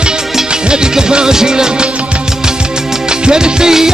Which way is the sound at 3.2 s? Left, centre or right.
Centre.